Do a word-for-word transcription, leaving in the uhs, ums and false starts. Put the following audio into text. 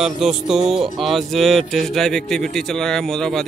दोस्तों आज test drive activity चल रहा है मोराबादी।